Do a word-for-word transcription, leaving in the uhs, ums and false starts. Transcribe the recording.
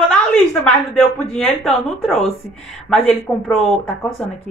Na lista, mas não deu pro dinheiro, então eu não trouxe. Mas ele comprou... Tá coçando aqui.